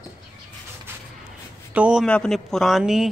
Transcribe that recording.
तो मैं अपनी पुरानी